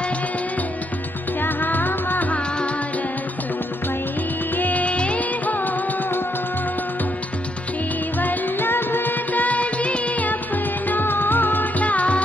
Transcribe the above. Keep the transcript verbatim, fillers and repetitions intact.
जहाँ महारस पइये हो। श्री वल्लभ तजी अपनो।